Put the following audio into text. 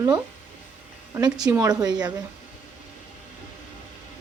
অনেক চিমড় হয়ে যাবে।